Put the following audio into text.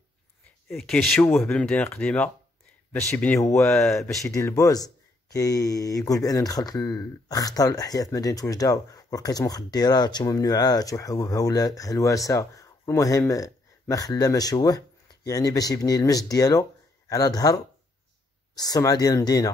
كيشوه بالمدينة القديمة باش يبني هو، باش يدير ال buzz. كيقول بان دخلت أخطر الاحياء في مدينة وجده ولقيت مخدرات وممنوعات وحبوب هلوسه، المهم ما خلى ما شوه، يعني باش يبني المجد ديالو على ظهر السمعة ديال المدينة.